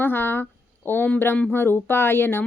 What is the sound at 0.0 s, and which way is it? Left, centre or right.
Speech, left.